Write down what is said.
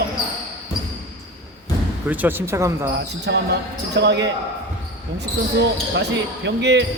그렇죠. 침착합니다. 아, 침착하게 병식 선수 다시 병길.